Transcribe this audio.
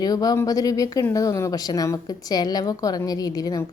രൂപ 9 രൂപയൊക്കെ ഉണ്ട് തോന്നുന്നു. പക്ഷെ നമുക്ക് ചിലവ് കുറഞ്ഞ രീതിയിൽ നമുക്ക്.